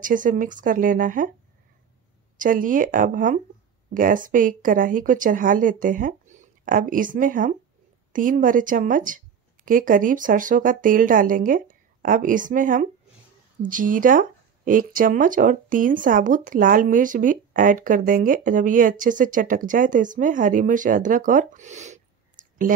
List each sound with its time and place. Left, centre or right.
0.0 s speech: right
2.3 s speech: right